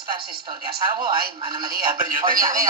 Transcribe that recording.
Estas historias. Algo hay, Ana María. Hombre, yo Oye, a ver.